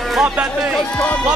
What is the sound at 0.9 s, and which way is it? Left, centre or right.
Music, centre.